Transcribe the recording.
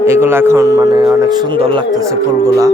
এগুলো এখন মানে অনেক সুন্দর লাগতেছে ফুলগুলা।